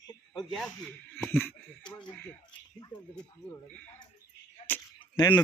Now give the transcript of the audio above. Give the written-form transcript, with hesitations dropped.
ನೇನು.